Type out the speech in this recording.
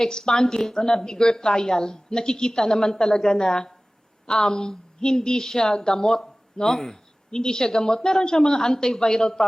Expand it on a bigger trial, nakikita naman talaga na hindi siya gamot, no? Hindi siya gamot. Meron siya mga antiviral.